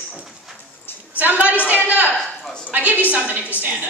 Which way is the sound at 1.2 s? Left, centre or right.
Right.